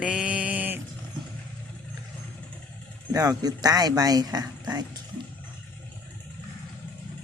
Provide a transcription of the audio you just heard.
ล็กๆ ดอกอยู่ใต้ใบค่ะ ใต้กิ่ง